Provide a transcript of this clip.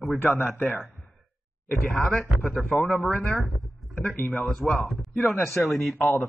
And we've done that there. If you have it, put their phone number in there and their email as well. You don't necessarily need all the